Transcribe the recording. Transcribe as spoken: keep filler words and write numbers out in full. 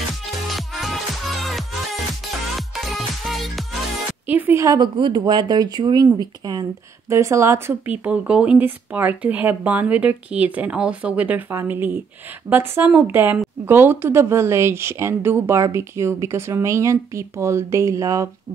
If we have a good weather during weekend, there's a lot of people go in this park to have fun with their kids and also with their family. But some of them go to the village and do barbecue because Romanian people, they love